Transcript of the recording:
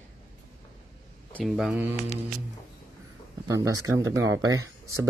Timbang 18 gram, tapi nggak apa-apa ya.